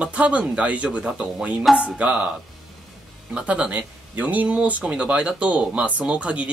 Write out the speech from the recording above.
多分大丈夫だと思いますが、ただね、4人申し込みの場合だと、その限り。